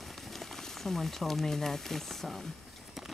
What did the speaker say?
Someone told me that this